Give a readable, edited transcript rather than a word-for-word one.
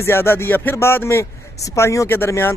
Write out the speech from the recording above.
ज़्यादा दिया। फिर बाद में सिपाहियों के दरमियान।